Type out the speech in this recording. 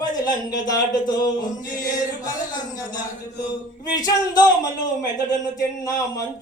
పదిలంగ దాటుతూ, విషం దోమలు మెదడును తిన్న మంచు.